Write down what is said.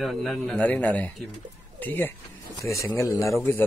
नर ही नर है। ठीक है, तो ये सिंगल नरों की।